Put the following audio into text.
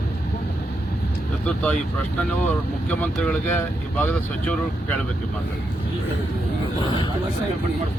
ಇವತ್ತು ಈ ಪ್ರಶ್ನೆ ನೀವು ಮುಖ್ಯಮಂತ್ರಿಗಳಿಗೆ, ಈ ಭಾಗದ ಸಚಿವರು ಕೇಳಬೇಕು ಈ ಮಾತನ್ನು.